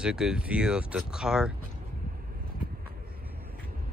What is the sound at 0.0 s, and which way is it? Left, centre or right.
Speech, centre.